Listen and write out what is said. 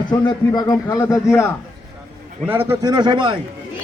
নেত্রী বেগম খালেদা জিয়া, ওনারা তো চেনো সবাই।